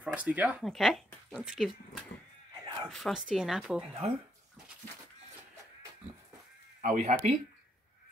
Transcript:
Frosty go. Okay, let's give Frosty an apple. Hello. Are we happy?